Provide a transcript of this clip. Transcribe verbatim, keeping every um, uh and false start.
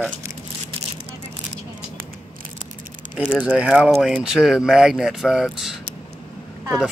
It is a Halloween two magnet, folks, for the